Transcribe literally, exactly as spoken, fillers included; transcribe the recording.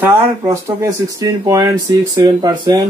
তার প্রস্থকে sixteen point six seven percent.